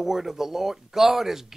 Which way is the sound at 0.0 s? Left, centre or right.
Centre.